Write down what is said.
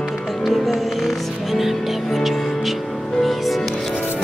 Get back to you guys when I'm done with church. Peace.